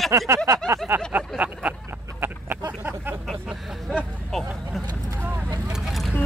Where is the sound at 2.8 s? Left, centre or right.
Right.